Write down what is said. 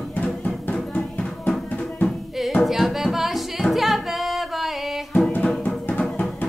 እቲ አበባሽ እቲ አበባዬ።